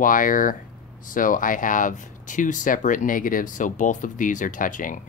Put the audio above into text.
Wire, so I have two separate negatives, so both of these are touching.